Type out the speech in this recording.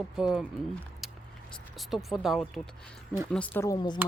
Стоп вода отут. Ну, на старому в